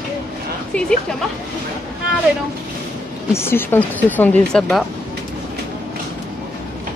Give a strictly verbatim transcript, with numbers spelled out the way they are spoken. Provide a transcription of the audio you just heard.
Ici, je pense que ce sont des abats.